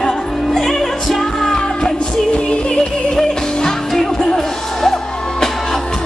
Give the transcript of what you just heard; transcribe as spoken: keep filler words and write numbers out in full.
A little child can see. I feel good.